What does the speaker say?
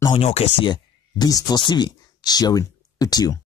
Na ɔnyɛ ɔkɛseɛ. Be Sports TV sharing with you.